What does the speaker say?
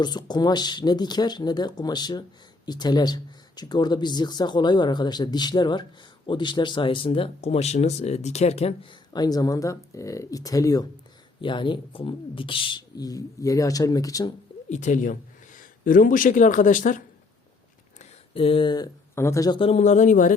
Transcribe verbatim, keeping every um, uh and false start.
Kumaş ne diker ne de kumaşı iteler. Çünkü orada bir zikzak olayı var arkadaşlar. Dişler var. O dişler sayesinde kumaşınız e, dikerken aynı zamanda e, iteliyor. Yani kum, dikiş yeri açabilmek için iteliyor. Ürün bu şekilde arkadaşlar. Ee, anlatacaklarım bunlardan ibaret.